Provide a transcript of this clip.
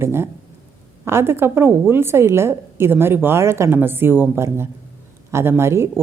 அதுக்கப்புறம் உள் சைடில் இதை மாதிரி வாழைக்காய் நம்ம சீவுவோம் பாருங்கள், அதை மாதிரி.